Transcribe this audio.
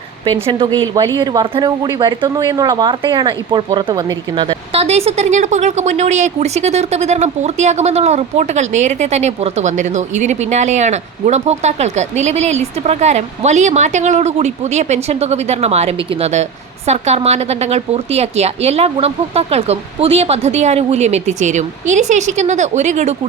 Pension തുകയിൽ വലിയൊരു വർധനവ് കൂടി വരുത്തുന്നു എന്നുള്ള വാർത്തയാണ് ഇപ്പോൾ പുറത്തു വന്നിരിക്കുന്നത്. തദ്ദേശ തെരഞ്ഞെടുപ്പുകൾക്ക് മുന്നോടിയായി കുടിശ്ശിക തീർത്ത വിതരണം പൂർത്തിയാകുമെന്നുള്ള റിപ്പോർട്ടുകൾ നേരത്തെ തന്നെ പുറത്തു വന്നിരുന്നു. ഇതിന് പിന്നാലെയാണ് ഗുണഭോക്താക്കൾക്ക് നിലവിലെ ലിസ്റ്റ് പ്രകാരം വലിയ മാറ്റങ്ങളോടുകൂടി പുതിയ പെൻഷൻ തുക വിതരണം ആരംഭിക്കുന്നത്. സർക്കാർ മാനദണ്ഡങ്ങൾ പൂർത്തിയാക്കിയ എല്ലാ ഗുണഭോക്താക്കൾക്കും പുതിയ പദ്ധതി ആനുകൂല്യം എത്തിച്ചേരും. ഇനി ശേഷിക്കുന്നത് ഒരു ഗഡു.